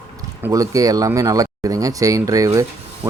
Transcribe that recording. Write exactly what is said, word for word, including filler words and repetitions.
உங்களுக்கு எல்லாமே நல்லா இருக்குதுங்க. Chain drive.